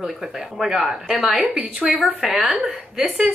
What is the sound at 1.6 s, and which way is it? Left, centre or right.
Speech, right.